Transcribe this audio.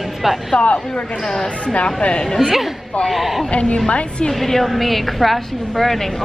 But thought we were gonna snap it and it was gonna fall. And you might see a video of me crashing and burning.